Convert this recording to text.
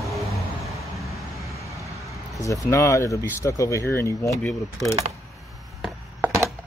Because if not, it'll be stuck over here and you won't be able to put.